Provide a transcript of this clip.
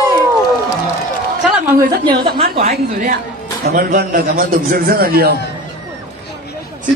Chắc là mọi người rất nhớ giọng hát của anh rồi đấy ạ. Cảm ơn Vân và cảm ơn Tùng Dương rất là nhiều.